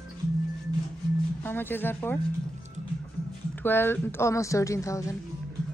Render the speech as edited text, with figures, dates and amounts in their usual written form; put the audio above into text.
How much is that for? 12, almost 13,000.